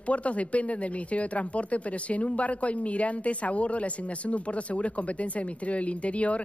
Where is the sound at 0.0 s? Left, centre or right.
Left.